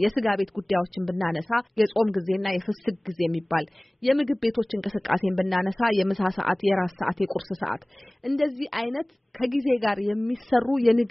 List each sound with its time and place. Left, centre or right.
0.0 s speech: centre